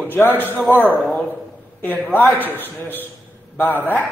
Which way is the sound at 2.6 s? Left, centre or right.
Left.